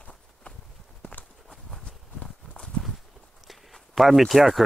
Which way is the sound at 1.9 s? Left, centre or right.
Left.